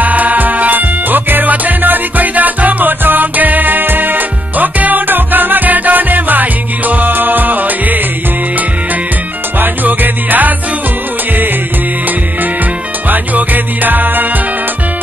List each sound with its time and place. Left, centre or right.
0.0 s music: right
9.6 s music: right
13.1 s music: right